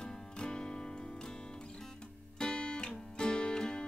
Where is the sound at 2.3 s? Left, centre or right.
Left.